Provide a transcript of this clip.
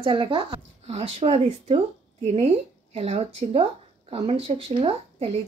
చల్లగా ఆస్వాదిస్తూ తిని ఎలా వచ్చిందో కామెంట్ సెక్షన్లో తెలియ.